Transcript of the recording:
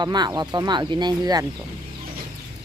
ป้าเมาว่าป้าเมาอยู่ในเฮือนพุ้น